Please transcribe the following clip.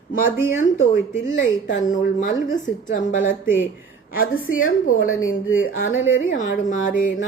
மதியந்தோய் தில்லை தன்னுள் மல்கு சிற்றம்பலத்தே அதிசயம் போல நின்று அனலெறி ஆடுமாறே.